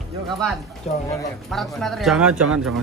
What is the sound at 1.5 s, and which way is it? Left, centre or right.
Speech, centre.